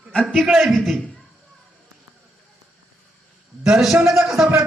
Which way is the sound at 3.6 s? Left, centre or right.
Centre.